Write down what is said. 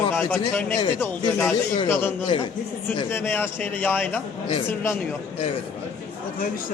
Galiba. Çölmekte de oluyor galiba ilk alındığında. Evet. Sütle veya şeyle yağıyla sırlanıyor. Evet efendim. Hayırlı işler.